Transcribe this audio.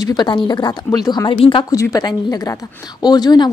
भी पता नहीं लग रहा था, बोले तो हमारे विंग का कुछ भी पता नहीं लग रहा था। और जो है ना।